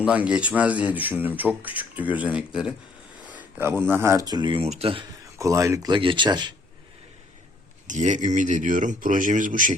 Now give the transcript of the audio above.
Bundan geçmez diye düşündüm. Çok küçüktü gözenekleri. Ya bundan her türlü yumurta kolaylıkla geçer diye ümit ediyorum. Projemiz bu şekilde.